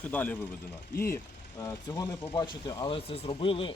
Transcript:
Далі виведено. І цього не побачите, але це зробили.